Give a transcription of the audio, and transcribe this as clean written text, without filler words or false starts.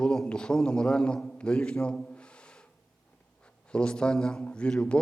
Було духовно, морально для їхнього зростання в вірі в Бога.